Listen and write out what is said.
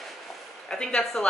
I think that's the